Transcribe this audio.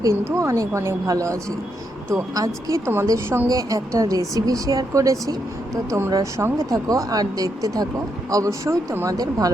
কিন্তু অনেক অনেক ভালো আছি। তো আজকে তোমাদের সঙ্গে একটা রেসিপি শেয়ার করেছি, তো তোমরা সঙ্গে থাকো আর দেখতে থাকো, অবশ্যই তোমাদের ভালো।